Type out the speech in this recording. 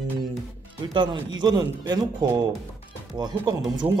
일단은 이거는 빼놓고 와, 효과가 너무 좋은 것.